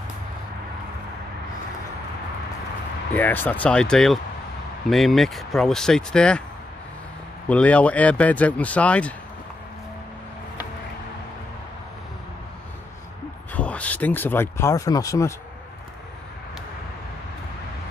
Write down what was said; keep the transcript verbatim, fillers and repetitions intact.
Yes, that's ideal. Me and Mick put our seats there. We'll lay our airbeds out inside. Oh, it stinks of like paraffin or something.